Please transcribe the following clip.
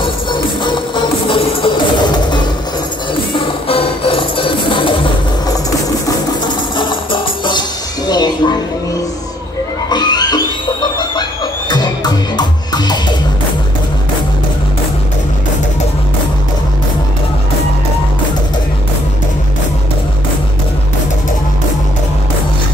Nee, das mag ich nicht.